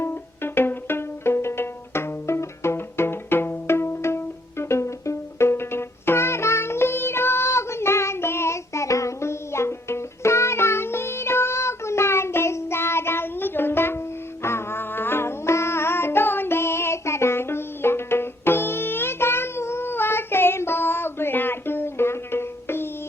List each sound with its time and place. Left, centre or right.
0.0 s music: left